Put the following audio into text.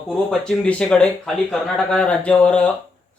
पूर्व पश्चिम दिशेकडे खाली कर्नाटका राज्यावर.